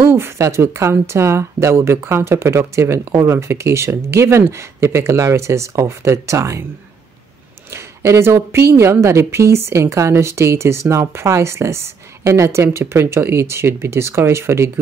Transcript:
Move that will be counterproductive in all ramifications, given the peculiarities of the time. It is opinion that the peace in Kano State is now priceless. Any attempt to puncture it should be discouraged for the